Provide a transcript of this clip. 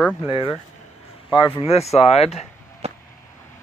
Later. Probably from this side.